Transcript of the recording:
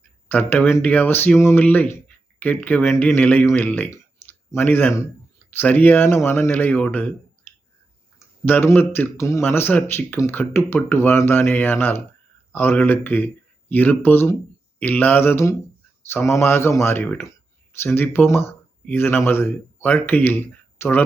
தட்ட வேண்டிய அவசியமும் இல்லை, கேட்க வேண்டிய நிலையும் இல்லை. மனிதன் சரியான மனநிலையோடு தர்மத்திற்கும் மனசாட்சிக்கும் கட்டுப்பட்டு வாழ்ந்தானேயானால் அவர்களுக்கு இருப்பதும் இல்லாததும் சமமாக மாறிவிடும். சிந்திப்போமா? இது நமது வாழ்க்கையில் தொடர்.